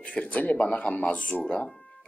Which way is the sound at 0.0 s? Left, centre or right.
Left.